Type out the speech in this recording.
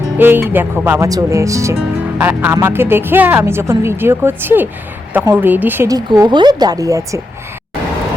এই দেখো বাবা চলে এসছে, আর আমাকে দেখে আমি যখন ভিডিও করছি তখন রেডি সেডি গো হয়ে দাঁড়িয়ে আছে।